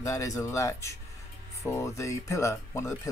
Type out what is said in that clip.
That is a latch for the pillar, one of the